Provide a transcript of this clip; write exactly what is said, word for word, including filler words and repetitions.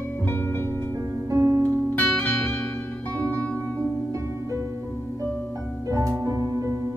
(no speech)